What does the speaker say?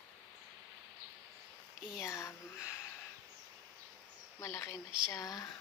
Iyan. Malaki na siya.